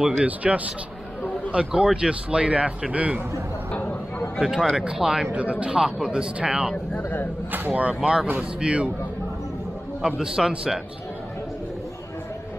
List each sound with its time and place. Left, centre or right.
0.2 s speech: right
4.4 s speech: centre
5.3 s speech: right
5.8 s speech: centre
7.0 s a sound: left
7.5 s speech: right
10.0 s speech: centre